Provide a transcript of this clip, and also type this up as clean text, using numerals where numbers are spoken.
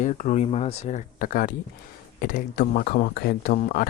রুই মাছের একটা কারি। এটা একদম মাখা মাখা, একদম।